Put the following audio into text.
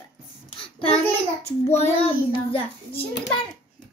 Pembe bayağı bir güzel. Şimdi ben